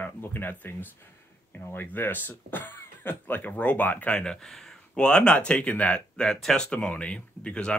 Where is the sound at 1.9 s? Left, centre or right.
Left.